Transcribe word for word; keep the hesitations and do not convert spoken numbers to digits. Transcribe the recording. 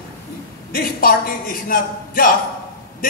This party is not just.